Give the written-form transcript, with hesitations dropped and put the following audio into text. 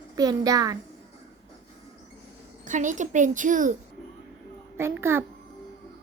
เปลี่ยนด่าน คราวนี้จะเป็นชื่อ เป็นกับ